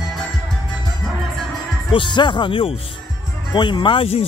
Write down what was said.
O Serra News, com imagens.